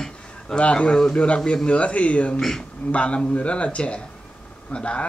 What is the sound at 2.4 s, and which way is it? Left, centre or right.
Speech, centre.